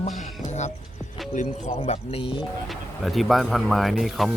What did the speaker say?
มากนะครับ ริมคลองแบบนี้ และที่บ้านพันไม้นี่เขา